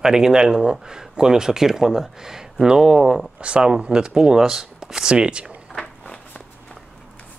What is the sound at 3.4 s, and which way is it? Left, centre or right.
A man's voice, right.